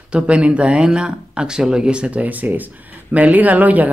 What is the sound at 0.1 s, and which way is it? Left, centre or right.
Speech, right.